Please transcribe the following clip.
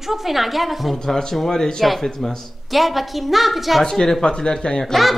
Çok fena, gel bakayım. O tarçın var ya, hiç Gel. Affetmez. Gel bakayım, ne yapacaksın? Kaç kere patilerken yakaladım.